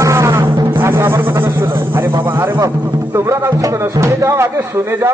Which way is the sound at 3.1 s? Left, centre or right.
Right.